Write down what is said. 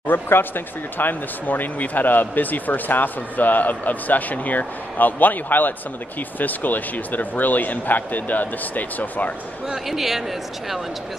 Rep. Crouch, thanks for your time this morning. We've had a busy first half of session here. Why don't you highlight some of the key fiscal issues that have really impacted the state so far? Well, Indiana is challenged.